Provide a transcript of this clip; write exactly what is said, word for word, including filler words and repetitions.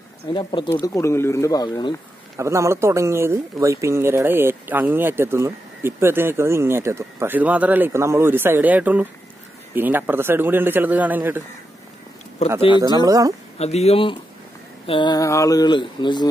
അതിന്റെ അപ്പുറത്തോട്ട് കൊടുങ്ങല്ലൂരിന്റെ ഭാഗമാണ്. അപ്പൊ നമ്മൾ തുടങ്ങിയത് വൈപ്പിങ്കരയുടെ അങ്ങേയറ്റത്തുനിന്നും ഇപ്പൊ എത്തി നിൽക്കുന്നത് ഇങ്ങേയറ്റത്തും. പക്ഷെ ഇത് മാത്രമല്ല, ഇപ്പൊ നമ്മൾ ഒരു സൈഡേ ആയിട്ടുള്ളൂ. ഇനി അപ്പുറത്തെ സൈഡും കൂടി ഉണ്ട് ചിലത് കാണാനായിട്ട്. പ്രത്യേകിച്ച് നമ്മൾ കാണും. അധികം ആളുകൾ എന്ന് വെച്ച്.